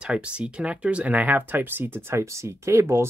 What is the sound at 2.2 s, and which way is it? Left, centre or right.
Speech, right.